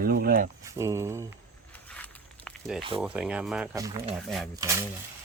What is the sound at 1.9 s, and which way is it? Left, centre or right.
Walk, centre.